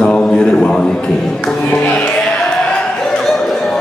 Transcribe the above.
All get it while you can.